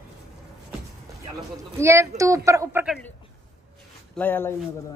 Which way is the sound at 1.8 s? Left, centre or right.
Centre.